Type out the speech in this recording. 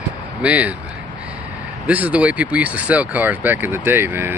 Man, this is the way people used to sell cars back in the day, man.